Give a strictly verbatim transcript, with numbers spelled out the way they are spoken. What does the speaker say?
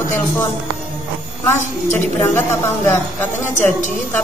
Telepon, "Mas, jadi berangkat apa enggak?" Katanya jadi, tapi.